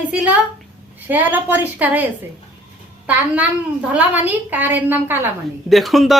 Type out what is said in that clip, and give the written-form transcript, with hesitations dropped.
ছিল, সে হলো পরিষ্কার হয়েছে। তার নাম ধলা মানিক আর এর নাম কালামানিক। দেখুন।